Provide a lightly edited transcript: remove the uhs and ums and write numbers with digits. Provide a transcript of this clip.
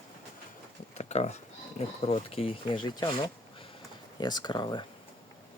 Така не коротке їхнє життя, але яскраве.